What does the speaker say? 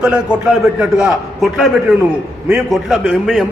కొట్లాడ పెట్టినట్టుగా కొట్లాడ పెట్టిన నువ్వు. మేము.